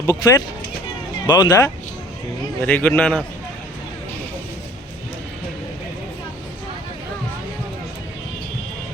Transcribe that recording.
Book fair బాగుందా? Very good నాన్న.